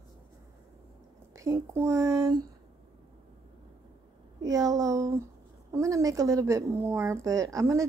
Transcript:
Pink one, yellow. I'm gonna make a little bit more, but I'm gonna